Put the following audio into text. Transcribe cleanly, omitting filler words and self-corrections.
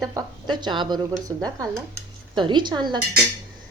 तर फक्त चहाबरोबर सुद्धा खाल्ला तरी छान लागतो.